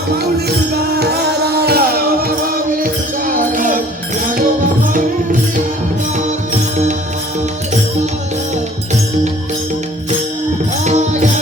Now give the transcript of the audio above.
Mauli Tukaram. Mauli Tukaram. Dnyanoba Mauli.